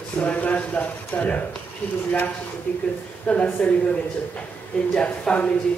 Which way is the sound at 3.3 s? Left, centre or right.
Left.